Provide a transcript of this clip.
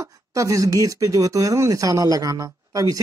तब इस गीत पे जो है तो निशाना लगाना, तब इसे।